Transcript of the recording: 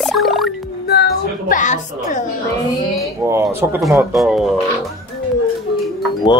No pasta. 와, 섞어도 나왔다. 와.